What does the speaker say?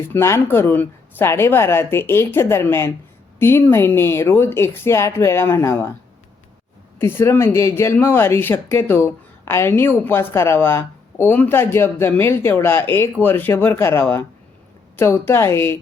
स्नान करून 12:30 ते 1च्या दरम्यान 3 महिने रोज 108 वेळा म्हणावा. तिसरं म्हणजे जन्मवारी शक्यतो आळणी उपवास करावा. ओमचा जप जमेल तेवढा एक वर्षभर करावा. चौथं आहे.